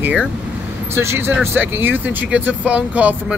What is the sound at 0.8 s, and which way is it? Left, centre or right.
Speech, right.